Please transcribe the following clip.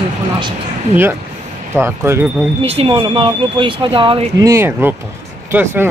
Ponašati. Je, tako je, ljubav. Mislim, ono, malo glupo ispada, ali... Nije glupo. To je sve.